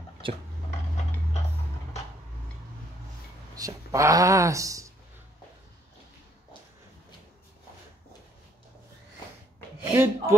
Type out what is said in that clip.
Shabash. Good.